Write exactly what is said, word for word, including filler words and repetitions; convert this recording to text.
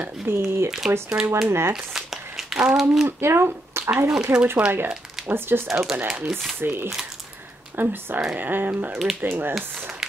The Toy Story one next. Um, you know, I don't care which one I get. Let's just open it and see. I'm sorry, I am ripping this.